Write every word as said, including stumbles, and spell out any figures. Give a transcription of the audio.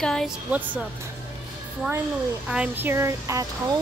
Guys, what's up? Finally, I'm here at home.